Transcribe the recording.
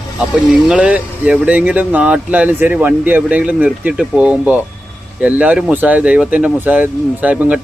അപ്പം നിങ്ങൾ എവിടെയെങ്കിലും നാട്ടിലായാലും ശരി, വണ്ടി എവിടെയെങ്കിലും നിർത്തിയിട്ട് പോകുമ്പോൾ എല്ലാവരും ദൈവത്തിന്റെ മുസാഹിബും.